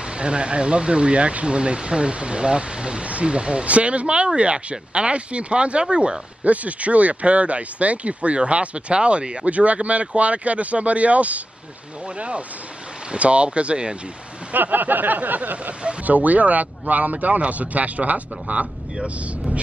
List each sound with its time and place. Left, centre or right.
0.0 s speech: right
6.4 s speech: right
14.5 s speech: right